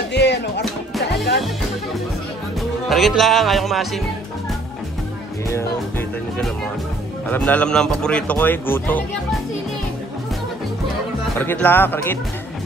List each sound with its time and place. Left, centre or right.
0.1 s music: left
2.9 s a man's voice: centre
5.5 s a man's voice: centre
11.3 s speech: centre